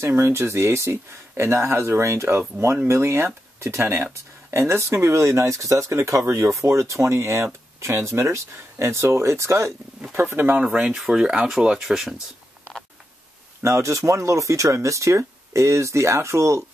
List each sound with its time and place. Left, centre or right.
0.2 s speech: right
10.1 s speech: right
10.6 s speech: centre
11.8 s speech: centre
13.6 s speech: right